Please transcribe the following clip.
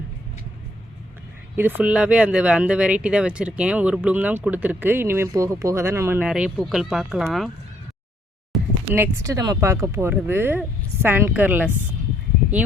இது ஃபுல்லாகவே அந்த அந்த வெரைட்டி தான் வச்சுருக்கேன். ஒரு ப்ளூம் தான் கொடுத்துருக்கு. இனிமேல் போக போக தான் நம்ம நிறைய பூக்கள் பார்க்கலாம். நெக்ஸ்ட்டு நம்ம பார்க்க போகிறது சான்கர்லஸ்.